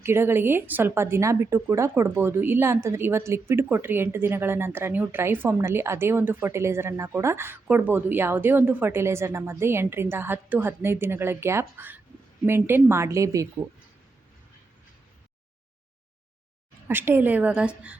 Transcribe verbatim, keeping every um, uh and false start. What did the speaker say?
ಗಿಡಗಳಿಗೆ ಸ್ವಲ್ಪ ದಿನ ಬಿಟ್ಟು ಕೂಡ ಕೊಡ್ಬೋದು. ಇಲ್ಲ ಅಂತಂದರೆ ಇವತ್ತು ಲಿಕ್ವಿಡ್ ಕೊಟ್ಟರೆ ಎಂಟು ದಿನಗಳ ನಂತರ ನೀವು ಡ್ರೈ ಫಾರ್ಮ್ನಲ್ಲಿ ಅದೇ ಒಂದು ಫರ್ಟಿಲೈಸರನ್ನು ಕೂಡ ಕೊಡ್ಬೋದು. ಯಾವುದೇ ಒಂದು ಫರ್ಟಿಲೈಸರ್ನ ಮಧ್ಯೆ ಎಂಟರಿಂದ ಹತ್ತು ಹದಿನೈದು ದಿನಗಳ ಗ್ಯಾಪ್ ಮೇಂಟೈನ್ ಮಾಡಲೇಬೇಕು. ಅಷ್ಟೇ ಇಲ್ಲ, ಇವಾಗ.